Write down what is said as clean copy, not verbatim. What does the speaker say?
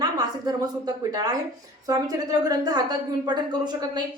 मासिक धर्मसूतक विटाळा आहे. स्वामी चरित्र ग्रंथ हातात घेऊन पठण करू शकत नाही.